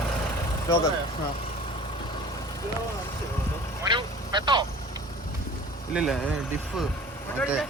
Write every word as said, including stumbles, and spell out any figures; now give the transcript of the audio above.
ലോകം. ആ. ഇല്ലില്ല, ഡിഫ് മറ്റേ.